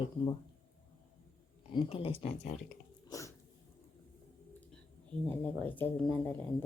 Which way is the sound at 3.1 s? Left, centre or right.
Centre.